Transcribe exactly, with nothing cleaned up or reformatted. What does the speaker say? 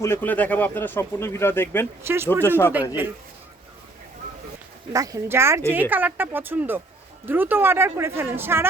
খুলে খুলে দেখাবো, আপনারা সম্পূর্ণ ভিডিও দেখবেন শেষ পর্যন্ত দেখবেন। দেখেন যার যে কালারটা পছন্দ দ্রুত অর্ডার করে ফেলেন। সারা।